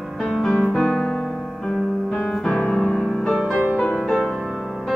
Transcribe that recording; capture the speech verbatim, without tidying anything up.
(no speech)